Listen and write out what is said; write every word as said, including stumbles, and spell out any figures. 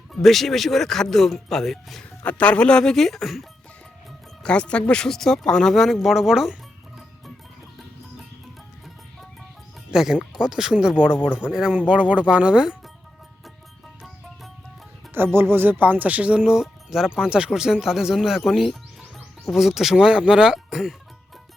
বেশি বেশি করে খাদ্য পাবে। আর তার ফলে হবে কি, গাছ থাকবে সুস্থ, পান হবে অনেক বড় বড়। দেখেন কত সুন্দর বড় বড় পান, এরকম বড় বড় পান হবে। তা বলবো যে পান চাষের জন্য যারা পান চাষ করছেন তাদের জন্য এখনই উপযুক্ত সময়। আপনারা।